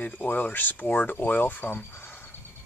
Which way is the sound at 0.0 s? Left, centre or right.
Left.